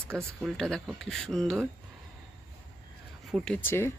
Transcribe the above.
ফুলটা দেখো কি সুন্দর ফুটেছে।